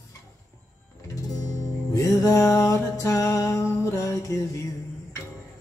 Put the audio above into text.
Without a doubt, I give you.